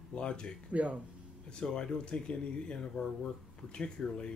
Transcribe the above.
logic. Yeah. So I don't think any of our work particularly